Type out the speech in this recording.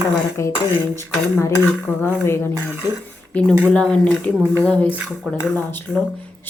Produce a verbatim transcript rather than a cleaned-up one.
వరకు అయితే వేయించుకోవాలి, మరీ ఎక్కువగా వేగనీయద్దు. ఈ నువ్వులు అవన్నీ ముందుగా వేసుకోకూడదు, లాస్ట్లో.